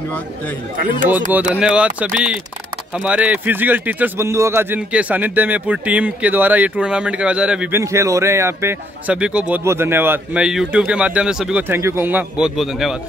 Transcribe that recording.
धन्यवाद, जय हिंद। बहुत बहुत धन्यवाद सभी हमारे फिजिकल टीचर्स बंधुओं का, जिनके सानिध्य में पूरी टीम के द्वारा ये टूर्नामेंट करवाया जा रहा है। विभिन्न खेल हो रहे हैं यहाँ पे, सभी को बहुत बहुत धन्यवाद। मैं यूट्यूब के माध्यम से सभी को thank you कहूँगा। बहुत बहुत धन्यवाद।